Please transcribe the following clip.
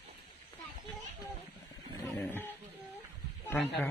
Pangkah.